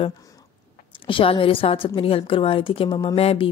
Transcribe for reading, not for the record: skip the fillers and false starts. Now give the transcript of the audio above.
इशाल मेरे साथ साथ मेरी हेल्प करवा रही थी कि मम्मा मैं भी।